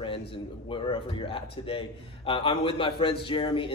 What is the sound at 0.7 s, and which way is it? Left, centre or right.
A man's voice, centre.